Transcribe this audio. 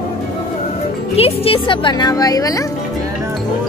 किस चीज से बना हुआ है ये वाला?